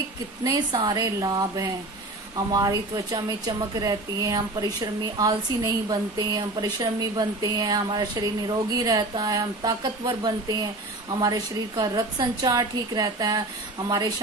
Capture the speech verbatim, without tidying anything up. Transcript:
कितने सारे लाभ हैं। हमारी त्वचा में चमक रहती है, हम परिश्रमी आलसी नहीं बनते हैं, हम परिश्रमी बनते हैं, हमारा शरीर निरोगी रहता है, हम ताकतवर बनते हैं, हमारे शरीर का रक्त संचार ठीक रहता है, हमारे।